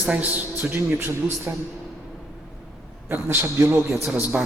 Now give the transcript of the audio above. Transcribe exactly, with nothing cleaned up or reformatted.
Stajesz codziennie przed lustrem, jak nasza biologia coraz bardziej.